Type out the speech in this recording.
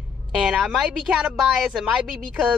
And I might be kind of biased. It might be because